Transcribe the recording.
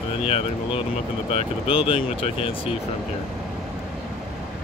And then yeah, they're gonna load them up in the back of the building, which I can't see from here.